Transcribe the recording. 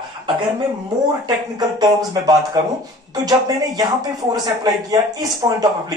अगर मैं more technical terms में बात करूं तो जब मैंने यहां पे फोर्स अप्लाई किया इस पॉइंट ऑफ।